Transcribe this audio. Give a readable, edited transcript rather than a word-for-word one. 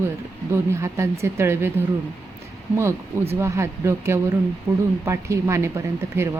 दोन्ही हातांचे तळवे धरून मग उजवा हात डोक्यावरून पुढून पाठी मानेपर्यंत फिरवा.